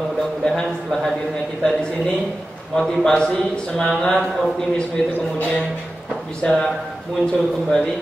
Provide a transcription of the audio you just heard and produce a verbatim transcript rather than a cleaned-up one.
Mudah-mudahan setelah hadirnya kita di sini, motivasi, semangat, optimisme itu kemudian bisa muncul kembali.